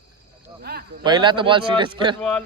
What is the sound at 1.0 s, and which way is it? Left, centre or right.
Speech, centre.